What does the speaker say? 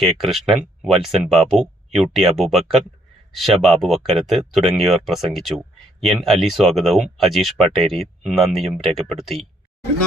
K Krishnan, Valsan Babu, UT Abubakar, Shabab Vakkarath തുടങ്ങിയവർ പ്രസംഗിച്ചു. N Ali സ്വാഗതവും അജീഷ് പട്ടേരി നന്ദിയും രേഖപ്പെടുത്തി.